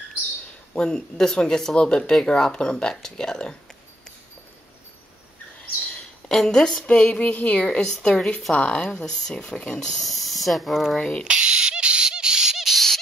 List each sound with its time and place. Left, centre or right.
0.7 s speech: centre
6.2 s a woman's voice: centre
6.9 s a woman's voice: centre
11.0 s speech: centre
11.2 s a sound: centre